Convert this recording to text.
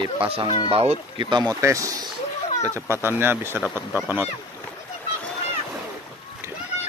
Pasang baut, kita mau tes kecepatannya bisa dapat berapa knot.